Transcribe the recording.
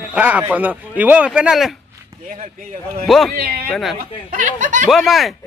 Ah, pues no. ¿Y vos, es penal? ¿Vos? Penal. ¿Vos, mae?